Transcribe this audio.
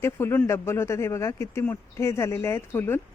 ते फुलून डब्बल होतात. हे बघा किती मोठे झालेले आहेत फुलून.